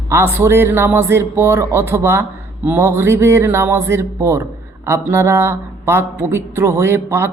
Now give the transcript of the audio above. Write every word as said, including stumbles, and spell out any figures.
আসরের নামাজের পর অথবা মগরিবের নামাজের পর আপনারা পাক পবিত্র হয়ে পাক।